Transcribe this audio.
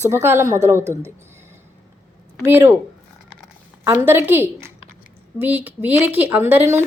శుభకాలం మొదలవుతుంది. వీరు అందరికీ వీరికి అందరి నుంచి.